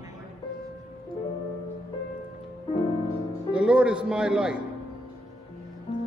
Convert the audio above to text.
The Lord is my light.